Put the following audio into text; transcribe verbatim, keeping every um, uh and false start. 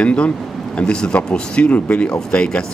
Tendon, and this is the posterior belly of digastric.